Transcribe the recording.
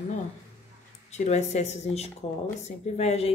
Ó. Tira o excessozinho de cola, sempre vai ajeitando.